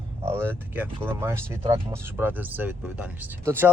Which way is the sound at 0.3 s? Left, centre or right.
Centre.